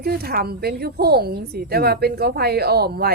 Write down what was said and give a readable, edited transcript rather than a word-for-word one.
คือถ้ำเป็นคือโพรงจั่งซี้แต่ว่าเป็นกอไผ่อ้อมไว้